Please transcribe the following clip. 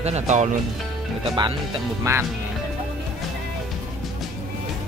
Rất là to luôn, người ta bán tận một man này.